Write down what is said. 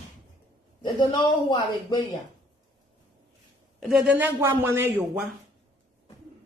Dede ne ọ hua vbe egbe ya. Dede ne ẹguae muẹn nẹ ye owa.